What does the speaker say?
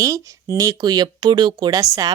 నీకు ఎప్పుడూ కూడా.